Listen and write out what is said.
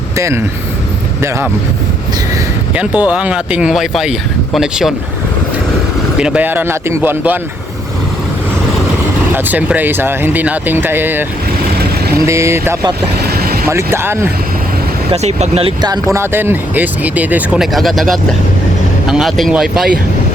10 dirham. Yan po ang ating wifi connection. Binabayaran natin buwan-buwan. At siyempre isa hindi natin kaya, hindi dapat maligtaan kasi pag naligtaan po natin is i-disconnect agad-agad ang ating wifi.